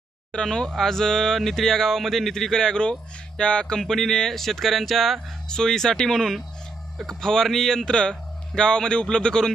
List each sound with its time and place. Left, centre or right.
0.3 s speech: centre